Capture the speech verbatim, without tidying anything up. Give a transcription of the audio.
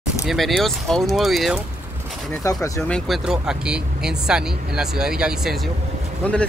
Bienvenidos a un nuevo video. En esta ocasión me encuentro aquí en Sani, en la ciudad de Villavicencio, donde les